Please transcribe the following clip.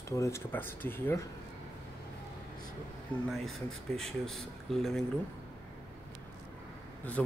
Storage capacity here. So nice and spacious living room. This is a